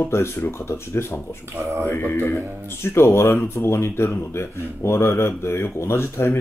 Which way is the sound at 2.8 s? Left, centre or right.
Left.